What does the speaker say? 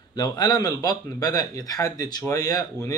لو ألم البطن بدأ يتحدد شوية.